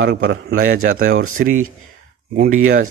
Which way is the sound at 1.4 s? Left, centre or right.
Right.